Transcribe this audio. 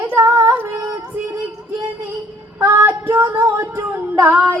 ചിരിക്ക നീ ആറ്റുനോറ്റുണ്ടായി.